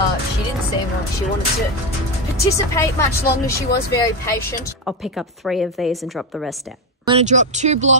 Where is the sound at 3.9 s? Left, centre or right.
Centre.